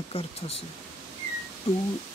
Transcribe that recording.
ગુણાકાર થશે. ટુ.